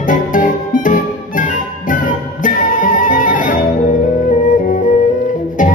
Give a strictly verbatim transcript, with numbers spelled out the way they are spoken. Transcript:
(no speech)